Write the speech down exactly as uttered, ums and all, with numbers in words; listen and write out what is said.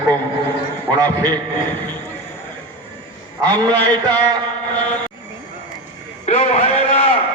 মুনাফিক। আমরা এটা, প্রিয় ভাইয়েরা।